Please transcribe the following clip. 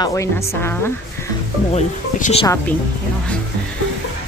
Ay nasa mall. Nagsha-shopping. Yun.